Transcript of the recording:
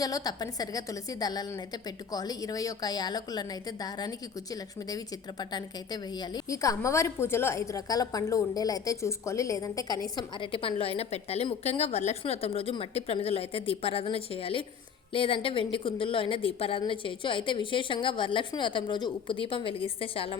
పూజలో తప్పనిసరిగా తులసి దళాలను అయితే పెట్టుకోవాలి. 21 యాలకులను అయితే దారానికి గుచ్చి లక్ష్మీదేవి చిత్రపటానికి అయితే వేయాలి. ఇక అమ్మవారి పూజలో 5 రకాల పండ్లు ఉండేలా అయితే చూసుకోవాలి. లేదంటే కనీసం అరటి పండ్లు అయినా పెట్టాలి. ముఖ్యంగా వరలక్ష్మి వ్రతం రోజు మట్టి ప్రమిదలో అయితే దీపారాధన చేయాలి. లేదంటే వెండి కుందుల్లో అయినా దీపారాధన చేయొచ్చు. అయితే విశేషంగా వరలక్ష్మి వ్రతం రోజు ఉప్పు దీపం వెలిగిస్తే చాలా.